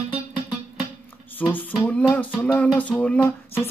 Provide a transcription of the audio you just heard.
So so la so la la so la so.